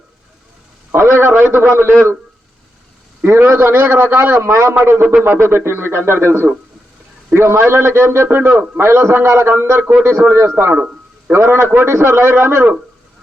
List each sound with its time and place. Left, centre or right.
0.9 s a man's voice: right
3.2 s speech: right
4.4 s a man's voice: right
5.2 s a man's voice: right
10.8 s a sound: right
11.3 s a man's voice: right